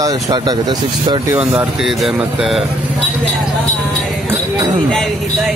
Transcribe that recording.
Start ಆಗುತ್ತೆ. 6:30 ಒಂದು ಆರತಿ ಇದೆ. ಮತ್ತು.